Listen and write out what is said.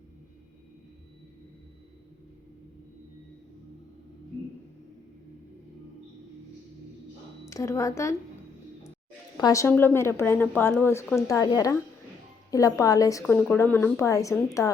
తర్వాత పాయసంలో మీరు ఎప్పుడైనా పాలు పోసుకొని తాగారా? ఇలా పాలు వేసుకొని కూడా మనం పాయసం.